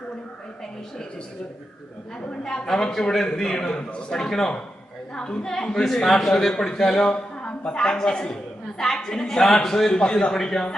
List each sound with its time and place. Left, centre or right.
2.4 s a man's voice: centre